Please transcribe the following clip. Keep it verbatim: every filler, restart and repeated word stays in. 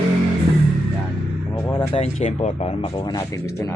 Yan. Kumukuha lang tayo ng tiyempo para makuha natin gusto natin.